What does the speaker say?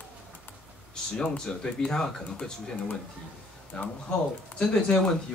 使用者对 vTaiwan 可能会出现的问题，然后针对这些问题。